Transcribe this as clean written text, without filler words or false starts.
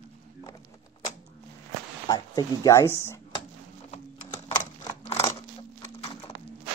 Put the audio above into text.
Alright, thank you guys.